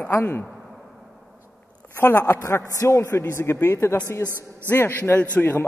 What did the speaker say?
An voller Attraktion für diese Gebete, dass sie es sehr schnell zu ihrem